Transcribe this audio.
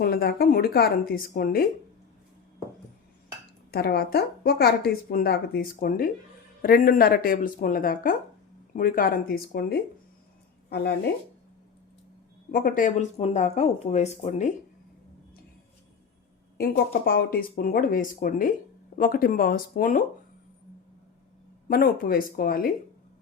స్పూన్ల దాకా ముడి కారం తీసుకోండి. తర్వాత ఒక అర టీ స్పూన్ దాకా తీసుకోండి. 2.5 టేబుల్ స్పూన్ల దాకా ముడి కారం తీసుకోండి. అలానే 1 టేబుల్ స్పూన్ దాకా ఉప్పు వేసుకోండి. ఇంకొక పావు టీ స్పూన్ కూడా వేసుకోండి. 1.25 స్పూను మనం ఉప్పు వేసుకోవాలి.